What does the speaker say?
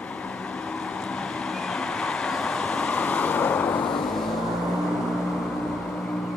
(no speech)